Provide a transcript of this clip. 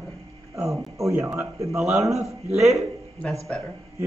Oh yeah, am I loud enough? Hello? That's better.